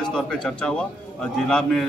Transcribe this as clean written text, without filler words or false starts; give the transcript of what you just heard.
तौर पे चर्चा हुआ। जिला में।